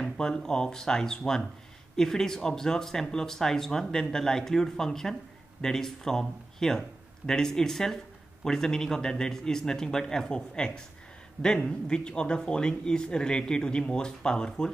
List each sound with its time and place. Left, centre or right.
0.0 s speech: centre